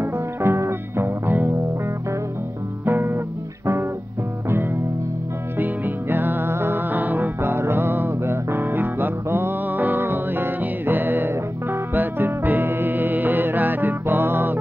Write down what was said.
Жди меня у порога и в плохое не верь, потерпи ради Бога.